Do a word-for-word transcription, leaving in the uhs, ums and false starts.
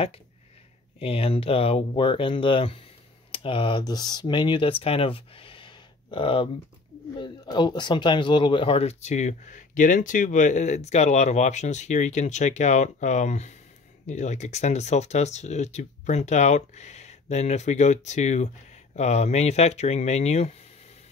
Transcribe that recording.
And uh, we're in the uh, this menu that's kind of um, sometimes a little bit harder to get into, but it's got a lot of options here. You can check out um, like extended self-test to print out. Then if we go to uh, manufacturing menu,